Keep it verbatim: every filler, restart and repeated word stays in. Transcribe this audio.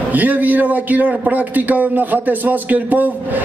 Եւ իրավակիրառ պրակտիկայով նախատեսված կերպով։